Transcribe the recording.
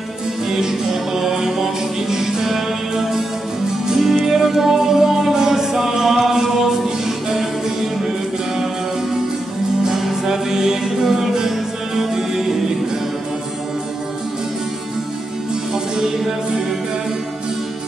És hatalmas Isten, irgalma leszáll az Isten félőkre, nemzedékről nemzedékre. Az éhezőket.